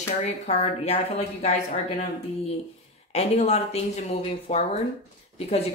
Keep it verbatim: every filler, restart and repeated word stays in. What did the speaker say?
Chariot card, yeah, I feel like you guys are gonna be ending a lot of things and moving forward because you